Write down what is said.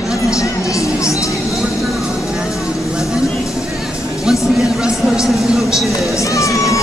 11, the table worker on mat 11. Once again, wrestlers and coaches.